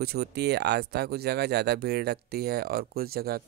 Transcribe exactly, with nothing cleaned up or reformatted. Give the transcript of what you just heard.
कुछ होती है आस्था, कुछ जगह ज़्यादा भीड़ लगती है और कुछ जगह।